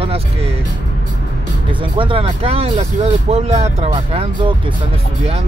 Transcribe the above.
Personas que se encuentran acá en la ciudad de Puebla trabajando, que están estudiando.